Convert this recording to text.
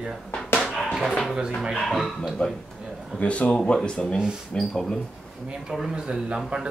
Yeah. Careful because he might bite. Might bite. Yeah. Okay, so what is the main problem? The main problem is the lump under.